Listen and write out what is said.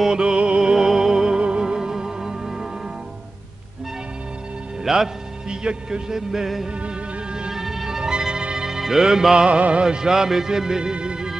Dos. La fille que j'aimais ne m'a jamais aimé.